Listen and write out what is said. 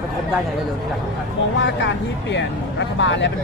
ครบได้ในเร็วๆนี้แหละครับ มองว่าการที่เปลี่ยนรัฐบาลและเป็น